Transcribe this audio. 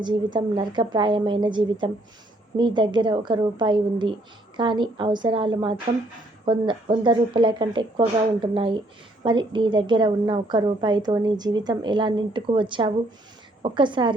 జీవితం నరకప్రాయమైన జీవితం. మీ దగ్గర ఒక రూపాయి ఉంది. కానీ అవసరాలు మాత్రం 100 రూపాయల కంటే ఎక్కువగా ఉంటున్నాయి. మరి నీ దగ్గర ఉన్న ఒక్క రూపాయితో నీ జీవితం ఎలా నెట్టుకు వచ్చావు? ఒక్కసారి.